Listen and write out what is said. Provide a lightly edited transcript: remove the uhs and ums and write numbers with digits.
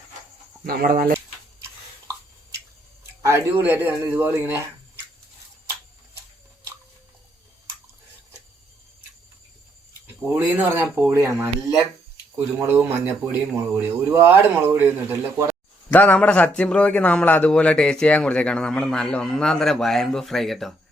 നമ്മുടെ നല്ല അടിപൊളിയായിട്ട് തന്നെ ഇതുപോലെ ഇങ്ങനെ പൊളി എന്ന് പറഞ്ഞാൽ പൊളിയാണ്. നല്ല കുരുമുളകും മഞ്ഞപ്പൊടിയും മുളക് പൊടിയും, ഒരുപാട് മുളക് പൊടിയൊന്നും ഇട്ടില്ല. ഇതാ നമ്മുടെ സച്ചിൻ ബ്രോയ്ക്ക് നമ്മൾ അതുപോലെ ടേസ്റ്റ് ചെയ്യാൻ കൊടുത്തേക്കാണ്. നമ്മുടെ നല്ല ഒന്നാം തരം വയമ്പ് ഫ്രൈ കേട്ടോ.